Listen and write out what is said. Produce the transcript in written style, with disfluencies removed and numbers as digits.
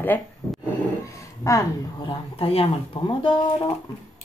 Allora, tagliamo il pomodoro.